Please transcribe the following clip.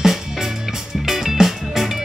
(no speech)